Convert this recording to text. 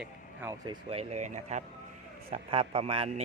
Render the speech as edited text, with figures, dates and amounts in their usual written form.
เอาสวยๆเลยนะครับ สภาพประมาณนี้